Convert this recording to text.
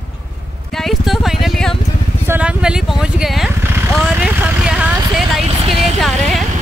Guys तो finally हम Solang valley पहुंच गए हैं और हम यहाँ से राइड्स के लिए जा रहे हैं।